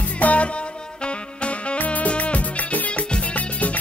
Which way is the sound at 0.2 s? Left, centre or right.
Left.